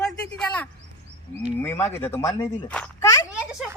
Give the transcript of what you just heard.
रोज देते त्याला. मी मागितलं तर मला नाही दिलं. काय? मी याच्याशिवाय.